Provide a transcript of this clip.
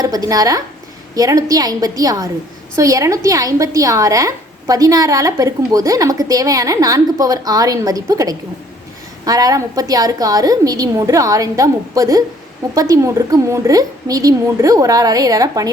16 256. So 256ஐ 16ஆல் பெருக்கும்போது நமக்கு தேவையான 4 பவர் 6இன் மதிப்பு கிடைக்கும். 6 6 36க்கு 6, மீதி 3, 6 5 30, 33க்கு 3, மீதி 3, ஒரு 6 6 2 12.